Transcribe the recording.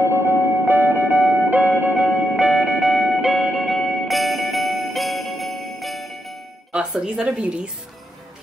So these are the beauties.